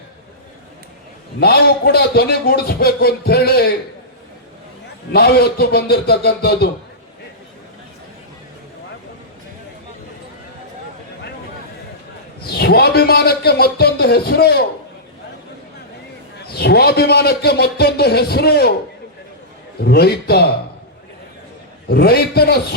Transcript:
ನಾವು ಕೂಡ ಧ್ವನಿಗೂಡಿಸ್ಬೇಕು ಅಂತ ಹೇಳಿ ನಾವಿವತ್ತು ಬಂದಿರತಕ್ಕಂಥದ್ದು. ಸ್ವಾಭಿಮಾನಕ್ಕೆ ಮತ್ತೊಂದು ಹೆಸರು, ಸ್ವಾಭಿಮಾನಕ್ಕೆ ಮತ್ತೊಂದು ಹೆಸರು ರೈತ. ರೈತನ.